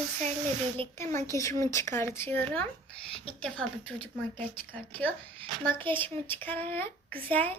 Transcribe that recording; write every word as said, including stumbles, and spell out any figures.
Sizlerle birlikte makyajımı çıkartıyorum. İlk defa bir çocuk makyaj çıkartıyor. Makyajımı çıkararak güzel.